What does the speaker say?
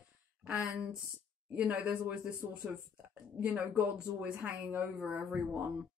And, you know, there's always this sort of, you know, God's always hanging over everyone.